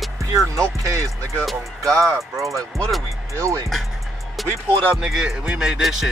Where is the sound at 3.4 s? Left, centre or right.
Right.